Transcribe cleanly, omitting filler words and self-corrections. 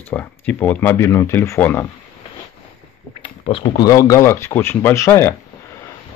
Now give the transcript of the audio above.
Типа вот мобильного телефона. Поскольку галактика очень большая,